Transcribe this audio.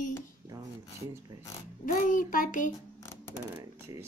2015. 2014. 2015.